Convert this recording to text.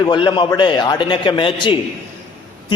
കൊല്ലം അവിടെ ആടിനൊക്കെ മേച്ച്.